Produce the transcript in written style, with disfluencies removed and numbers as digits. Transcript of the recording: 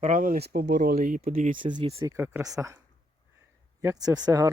Справились, побороли її, подивіться звідси, яка краса. Як це все гарно.